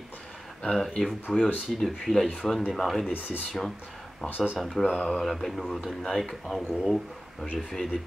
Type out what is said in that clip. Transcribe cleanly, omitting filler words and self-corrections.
Et vous pouvez aussi depuis l'iPhone démarrer des sessions. Alors ça c'est un peu la belle nouveauté de Nike. En gros, j'ai fait des